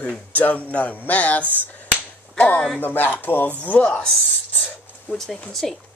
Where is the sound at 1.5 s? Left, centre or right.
Left.